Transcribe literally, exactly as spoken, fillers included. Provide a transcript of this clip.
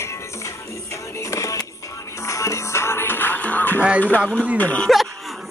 হ্যাঁ, এই দুটো আগুনে দিয়ে দে না।